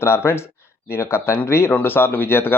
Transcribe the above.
Friends. దీని యొక్క తండ్రి 2 సార్లు విజేతగా.